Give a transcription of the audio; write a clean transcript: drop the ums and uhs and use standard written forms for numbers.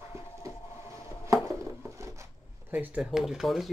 Place to hold your photos.